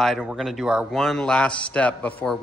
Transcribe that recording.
And we're gonna do our one last step before